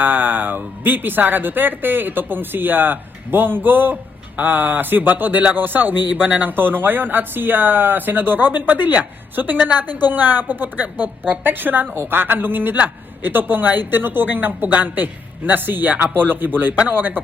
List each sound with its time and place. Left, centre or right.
0.0 s a man's voice: right